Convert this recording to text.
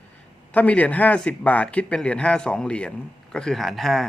ถ้ามีเหรียญ50 บาทคิดเป็นเหรียญ5 2เหรียญก็คือหาร